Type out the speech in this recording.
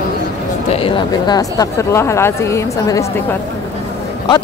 Illa billah, astagfirullahalazim sambil istighfar. Oh,